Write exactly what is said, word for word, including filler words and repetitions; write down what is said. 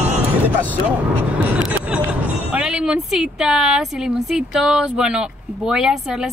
¿Qué te pasó? Hola, limoncitas y limoncitos. Bueno, voy a hacerles